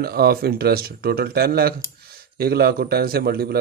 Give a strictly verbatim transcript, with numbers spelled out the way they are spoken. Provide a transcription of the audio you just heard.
Of interest total ten lakh, एक लाख को ten से मल्टीप्लाई।